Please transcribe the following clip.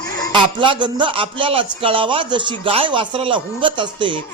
आपला गंध आपल्यालाच कळावा, जशी गाय वासराला हुंगत असते.